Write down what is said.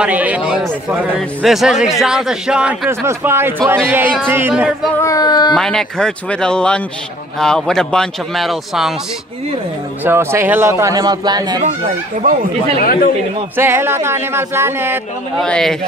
This is Exaltacion Christmas Party 2018. My neck hurts with a lunch, with a bunch of metal songs. So say hello to Animal Planet. Say hello to Animal Planet. Okay.